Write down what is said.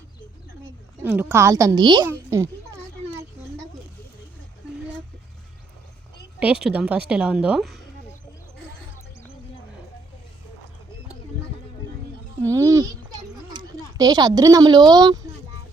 కాలుతుంది. టేస్ట్ చూద్దాం ఫస్ట్ ఎలా ఉందో. టేస్ట్ అద్రిందమ్ములు.